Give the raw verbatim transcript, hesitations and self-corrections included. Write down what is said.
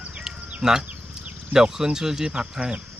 นะ เดี๋ยวขึ้นชื่อที่พักให้